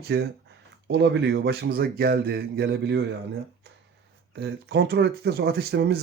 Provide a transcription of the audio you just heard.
Ki olabiliyor. Başımıza geldi, gelebiliyor yani. Kontrol ettikten sonra ateşlememiz.